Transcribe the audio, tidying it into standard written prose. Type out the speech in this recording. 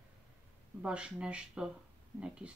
Baš nešto, neki.